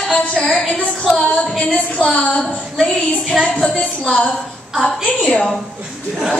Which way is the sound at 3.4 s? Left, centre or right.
Centre.